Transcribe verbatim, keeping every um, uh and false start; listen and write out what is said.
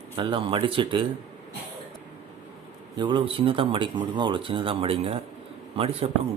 நல்லா மடிச்சுட்டு எவ்வளோ சின்னதாக மடிக்க முடியுமோ அவ்வளோ சின்னதாக மடிங்க. மடித்த அப்புறம்.